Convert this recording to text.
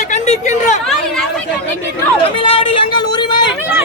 கண்டிக்கின்றோம். தமிழ்நாடு எங்கள் உரிமை.